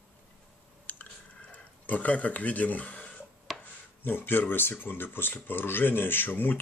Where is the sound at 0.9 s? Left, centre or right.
Left.